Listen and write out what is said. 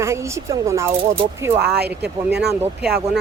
한 20 정도 나오고 높이와 이렇게 보면은 높이하고는.